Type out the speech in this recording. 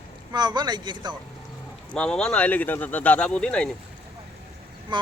মা বাবা নাই গিয়া কিতা করো? মা বাবা না আইলে কিতা, দাদা বৌদি নাই নি? মা।